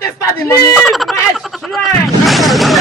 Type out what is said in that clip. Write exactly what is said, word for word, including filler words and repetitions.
Start the money. Leave my shrine.